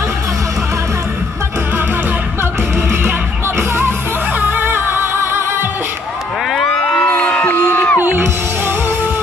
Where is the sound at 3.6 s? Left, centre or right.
Right.